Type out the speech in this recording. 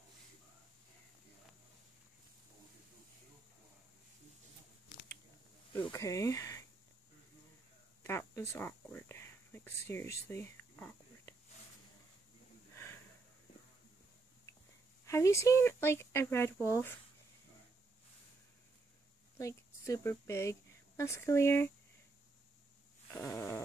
Okay. That was awkward. Like, seriously awkward. Have you seen, like, a red wolf? Like, super big, muscular?